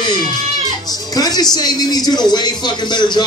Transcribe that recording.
Can I just say Mimi's doing a way fucking better job?